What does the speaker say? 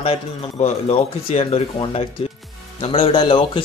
കോണ്ടാക്റ്റിൽ നമ്മൾ ലോക്ക് ചെയ്യേണ്ട ഒരു കോണ്ടാക്റ്റ് നമ്മളിവിടെ ലോക്ക്.